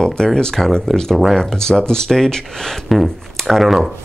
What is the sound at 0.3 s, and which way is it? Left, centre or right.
Speech, centre.